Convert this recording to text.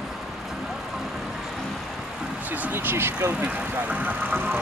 Si zničíš kĺby, Zuzanka.